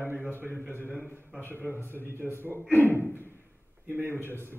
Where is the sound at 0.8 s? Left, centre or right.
Left.